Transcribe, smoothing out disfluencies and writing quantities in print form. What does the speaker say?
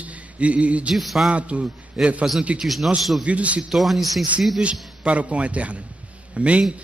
e de fato, fazendo com que os nossos ouvidos se tornem sensíveis para com o Eterno. Amém?